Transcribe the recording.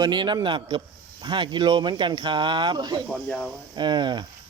ตัวนี้น้ำหนักเกือบ5 กิโลเหมือนกันครับ ก่อนยาว เออ